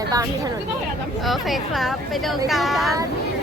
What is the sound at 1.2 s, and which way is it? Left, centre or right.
Speech, centre.